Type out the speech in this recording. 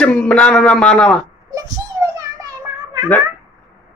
नाम है मारनावा।